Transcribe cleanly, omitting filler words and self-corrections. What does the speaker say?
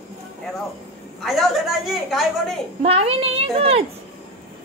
आ जाओ सेठानी जी, काय कोनी। भाभी नहीं है कुछ।